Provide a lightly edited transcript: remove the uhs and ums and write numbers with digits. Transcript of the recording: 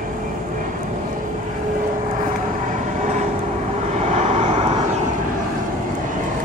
(no speech)